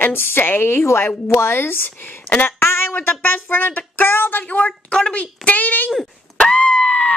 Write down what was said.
And say who I was, and that I was the best friend of the girl that you were going to be dating? Ah!